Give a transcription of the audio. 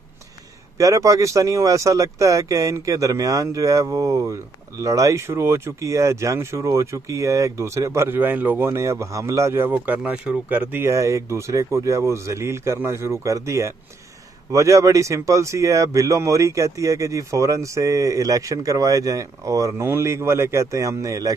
प्यारे पाकिस्तानियों, ऐसा लगता है कि इनके दरमियान जो है वो लड़ाई शुरू हो चुकी है, जंग शुरू हो चुकी है। एक दूसरे पर जो है इन लोगों ने अब हमला जो है वो करना शुरू कर दिया है, एक दूसरे को जो है वो जलील करना शुरू कर दिया है। वजह बड़ी सिंपल सी है, बिल्लो मोरी कहती है कि जी फ़ौरन से इलेक्शन करवाए जाएं और नून लीग वाले कहते हैं हमने।